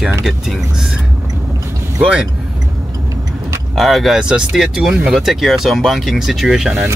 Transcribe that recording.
Can get things going. Alright guys, so stay tuned. I'm gonna take care of some banking situation and